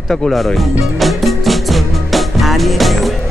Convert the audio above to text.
Espectacular hoy.